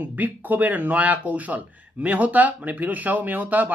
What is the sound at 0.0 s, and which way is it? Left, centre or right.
Speech, right.